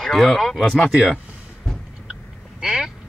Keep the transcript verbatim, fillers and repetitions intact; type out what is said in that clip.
Ja, was macht ihr? Hm?